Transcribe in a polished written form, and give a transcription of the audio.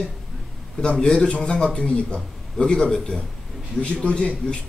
그 다음 얘도 정삼각형이니까 여기가 몇 도야? 60도지? 60도.